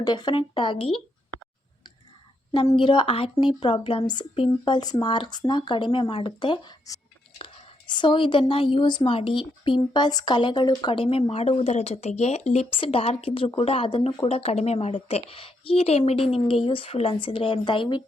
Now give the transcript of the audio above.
ಡೆಫಿನೆಟ್ಟಾಗಿ ನಮಗಿರೋ acne problems, pimples ಮಾರ್ಕ್ಸ್ನ ಕಡಿಮೆ ಮಾಡುತ್ತೆ. So ಇದನ್ನು ಯೂಸ್ ಮಾಡಿ. ಪಿಂಪಲ್ಸ್ ಕಲೆಗಳು ಕಡಿಮೆ ಮಾಡುವುದರ ಜೊತೆಗೆ ಲಿಪ್ಸ್ ಡಾರ್ಕ್ ಇದ್ದರೂ ಕೂಡ ಅದನ್ನು ಕೂಡ ಕಡಿಮೆ ಮಾಡುತ್ತೆ. ಈ ರೆಮಿಡಿ ನಿಮಗೆ ಯೂಸ್ಫುಲ್ ಅನಿಸಿದರೆ ದಯವಿಟ್ಟು.